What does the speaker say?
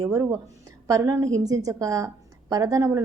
ఎవరు పరులను హింసించక పరధనములను.